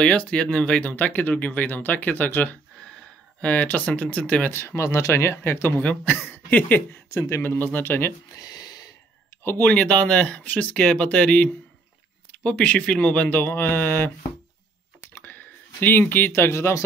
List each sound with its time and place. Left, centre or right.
0.0 s speech: centre
4.5 s speech: left
7.1 s speech: left
7.5 s speech: left
8.4 s a sound: left
9.4 s speech: left
9.7 s speech: centre
15.1 s a sound: left